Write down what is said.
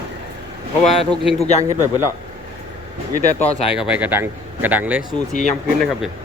เพราะว่าทุกสิ่งทุกอย่างเฮ็ดไปเบิดแล้ว มีแต่ต่อสายเข้าไปกระดังกระดังเลยสู้ซียามคืนเลยครับเนี่ย